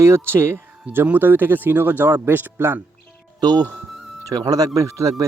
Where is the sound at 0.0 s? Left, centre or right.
Right.